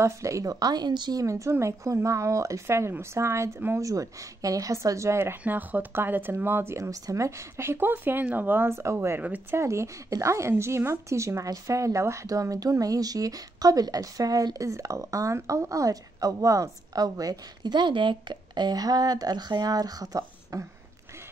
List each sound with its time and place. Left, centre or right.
0.0 s speech: right
1.2 s speech: right
5.4 s speech: right
17.7 s speech: right